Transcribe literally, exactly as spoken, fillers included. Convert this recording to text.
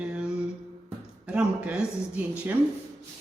Ramkę ze zdjęciem.